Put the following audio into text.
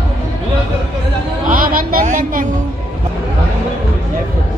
हाँ, बंद बंद बंद बंद।